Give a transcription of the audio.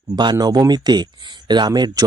বা নবমীতে রামের।